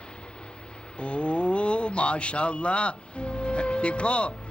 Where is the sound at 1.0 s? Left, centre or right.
Left.